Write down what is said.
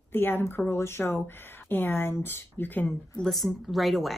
The Adam Carolla Show, and you can listen right away.